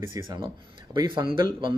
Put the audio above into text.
ഡിസീസാണ്. അപ്പോൾ ഈ ഫംഗൽ വന്നു.